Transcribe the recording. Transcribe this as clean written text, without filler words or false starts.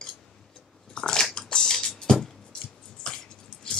Alright.